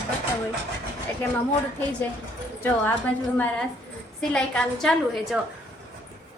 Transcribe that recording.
કરતા હોય એટલે એમાં મોડું થઈ જાય. જો આ બાજુ અમારા સિલાઈ કામ ચાલુ છે જો.